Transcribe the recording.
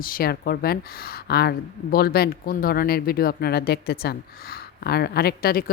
Share করবেন, আর বলবেন কোন ধরনের ভিডিও আপনারা দেখতে চান। আর আরেকটা।